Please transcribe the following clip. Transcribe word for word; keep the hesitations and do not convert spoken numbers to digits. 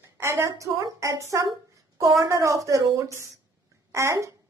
and are thrown at some corner of the roads and